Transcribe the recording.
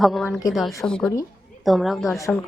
ভগবানকে দর্শন করি, তোমরাও দর্শন।